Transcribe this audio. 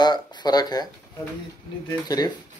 फर्क है अभी इतनी देर सिर्फ।